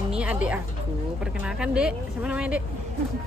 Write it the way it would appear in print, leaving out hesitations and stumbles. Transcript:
Ini adik aku, perkenalkan Dek, siapa namanya Dek?